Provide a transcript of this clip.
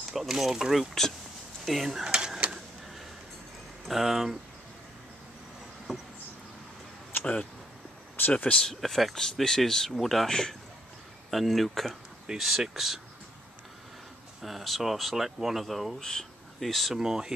Got them all grouped in surface effects. This is wood ash and Nuka, these six. So I'll select one of those. These some more here.